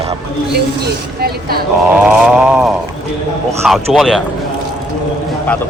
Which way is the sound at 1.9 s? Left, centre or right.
Centre.